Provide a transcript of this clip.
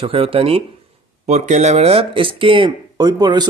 Shohei Ohtani, porque la verdad es que hoy por hoy.